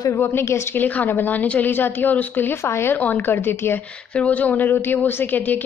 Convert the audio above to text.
फिर वो अपने गेस्ट के लिए खाना बनाने चली जाती है और उसके लिए फायर ऑन कर देती है। फिर वो जो ओनर होती है वो उससे कहती है कि।